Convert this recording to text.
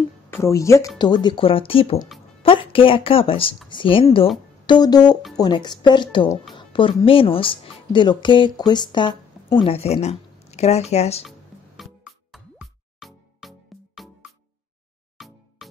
Proyecto decorativo para que acabes siendo todo un experto por menos de lo que cuesta una cena. Gracias.